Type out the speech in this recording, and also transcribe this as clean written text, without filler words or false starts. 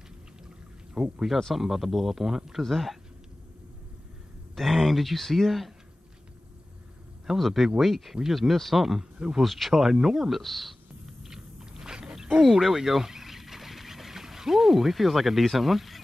Oh, we got something about to blow up on it. What is that? Dang, did you see that? That was a big wake. We just missed something. It was ginormous. Ooh, there we go. Ooh, he feels like a decent one.